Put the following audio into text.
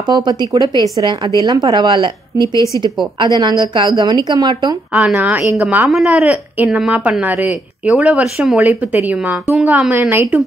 பாப்பாவை பத்தி கூட பேசுறேன், அதெல்லாம் பரவாயில்ல, நீ பேசிட்டு போ, அதை நாங்க கவனிக்க மாட்டோம். ஆனா எங்க மாமனார் என்னம்மா பண்ணாரு, எவ்வளவு வருஷம் உழைப்பு தெரியுமா, தூங்காம நைட்டும்.